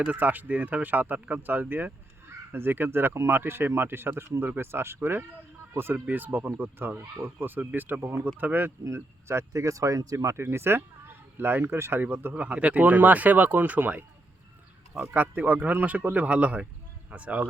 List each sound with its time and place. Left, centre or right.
0.1 s speech: right
9.2 s speech: right
10.3 s speech: right
12.3 s speech: centre
15.1 s speech: right